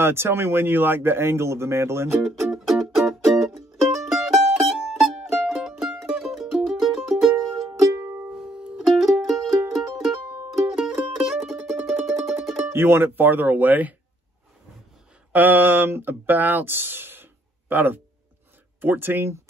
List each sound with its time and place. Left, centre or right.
0.0 s a man's voice: right
2.5 s music: centre
12.7 s speech: right
15.3 s speech: right